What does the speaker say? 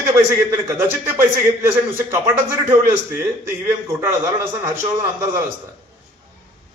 ते पैसे घेतले नाही. कदाचित ते पैसे घेतले असेल, नुसते कपाटात जरी ठेवले असते तर ईव्हीएम घोटाळा झाला नसता आणि हर्षवर्धन आमदार झाला असता.